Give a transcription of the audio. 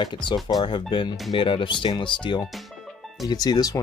Brackets so far have been made out of stainless steel. You can see this one.